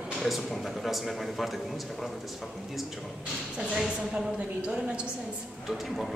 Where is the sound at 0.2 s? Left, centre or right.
Centre.